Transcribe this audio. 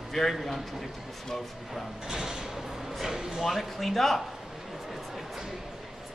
Very, very unpredictable flow for the groundwater. So we want it cleaned up. It's